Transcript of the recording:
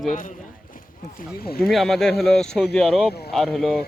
তুমি আমাদের হলো সৌদি আরব আর হলো।